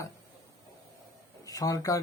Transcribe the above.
সরকার।